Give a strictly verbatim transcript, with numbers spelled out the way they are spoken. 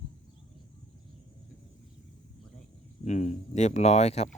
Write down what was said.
อืม เรียบร้อยครับ